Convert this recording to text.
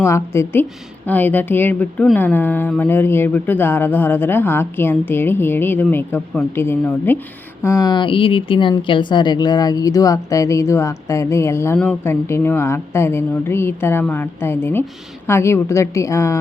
ಆಗ್ತೈತಿ. ಇದಟ್ಟು ಹೇಳಿಬಿಟ್ಟು ನಾನು ಮನೆಯವ್ರಿಗೆ ಹೇಳಿಬಿಟ್ಟು ದಾರದ ಹರಿದ್ರೆ ಹಾಕಿ ಅಂತೇಳಿ ಹೇಳಿ ಇದು ಮೇಕಪ್ ಹೊಂಟಿದ್ದೀನಿ ನೋಡಿರಿ. ಈ ರೀತಿ ನನ್ನ ಕೆಲಸ ರೆಗ್ಯುಲರಾಗಿ ಇದು ಆಗ್ತಾಯಿದೆ, ಇದು ಆಗ್ತಾಯಿದೆ, ಎಲ್ಲನೂ ಕಂಟಿನ್ಯೂ ಆಗ್ತಾಯಿದೆ ನೋಡಿರಿ. ಈ ಥರ ಮಾಡ್ತಾಯಿದ್ದೀನಿ. ಹಾಗೆ ಊಟದಟ್ಟಿ.